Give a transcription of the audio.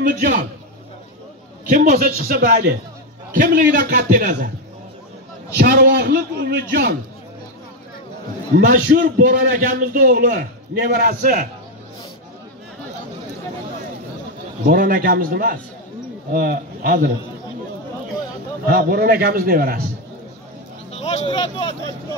Umidjon. Kim bo'lsa chiqsa mayli. Kimligidan qat'iy nazar. Chorvoqlik Umidjon. Mashhur Bo'ron akamizni o'g'li, nevarasi. Bo'ron akamizni emas. Hozir. Ha, Bo'ron akamiz nevarasi.